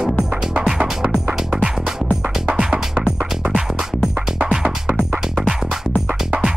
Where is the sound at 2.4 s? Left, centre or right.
Right.